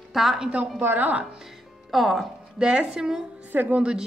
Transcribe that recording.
Tá? Então, bora lá. Ó, 12º dia.